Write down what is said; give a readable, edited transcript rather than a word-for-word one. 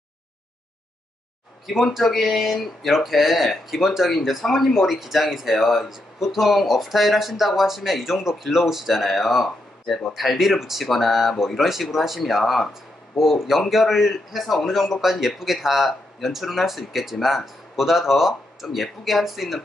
기본적인 이제 사모님 머리 기장이세요. 보통 upstyle 하신다고 하시면 이 정도 길러 오시잖아요. 이제 뭐 달비를 붙이거나 뭐 이런 식으로 하시면 뭐 연결을 해서 어느 정도까지 예쁘게 다 연출은 할 수 있겠지만 보다 더 좀 예쁘게 할 수 있는.